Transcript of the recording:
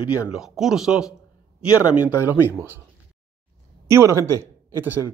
Irían los cursos y herramientas de los mismos. Y bueno, gente, este es el